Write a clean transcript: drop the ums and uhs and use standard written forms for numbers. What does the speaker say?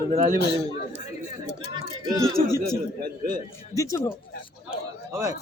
দিচ্ছি দিচ্ছি দিচ্ছি তো। হবে।